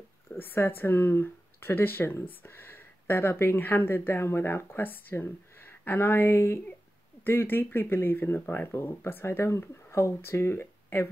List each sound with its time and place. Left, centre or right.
0.3 s speech: left